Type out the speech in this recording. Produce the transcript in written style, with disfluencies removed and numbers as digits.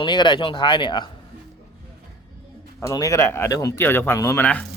รงนี้ก็ได้ช่วงท้ายเนี่ยเอาตรงนี้ก็ได้เดี๋ยวผมเกี่ยวจากฝั่งนู้นมานะ